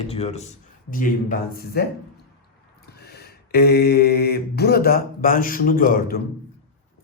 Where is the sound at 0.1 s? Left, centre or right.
Left.